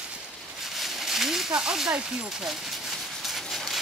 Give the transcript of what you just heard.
Milka, oddaj piłkę.